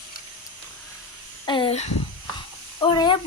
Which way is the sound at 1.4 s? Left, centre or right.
Centre.